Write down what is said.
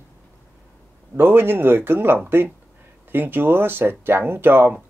Đối với những người cứng lòng tin, Thiên Chúa sẽ chẳng cho một